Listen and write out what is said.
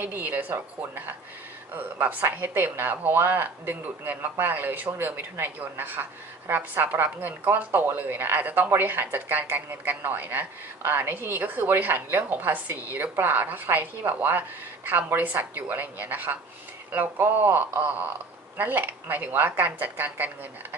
ดีเลยสำหรับคุณนะคะ แบบใส่ให้เต็มนะ เพราะว่าดึงดูดเงินมากๆเลยช่วงเดือนมิถุนายนนะคะ รับทรัพย์รับเงินก้อนโตเลยนะ อาจจะต้องบริหารจัดการการเงินกันหน่อยนะในที่นี้ก็คือบริหารเรื่องของภาษีหรือเปล่า ถ้าใครที่แบบว่าทำบริษัทอยู่อะไรอย่างเงี้ยนะคะ แล้วก็ นั่นแหละ หมายถึงว่าการจัดการการเงินอ่ะ